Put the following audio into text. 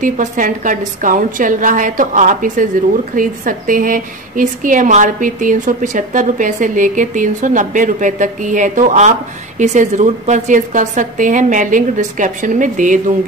50% का डिस्काउंट चल रहा है, तो आप इसे ज़रूर खरीद सकते हैं। इसकी MRP 375 रुपये से लेके 390 रुपये तक की है, तो आप इसे ज़रूर परचेज कर सकते हैं। मैं लिंक डिस्क्रिप्शन में दे दूंगी।